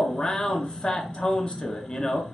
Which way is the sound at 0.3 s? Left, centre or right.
Centre.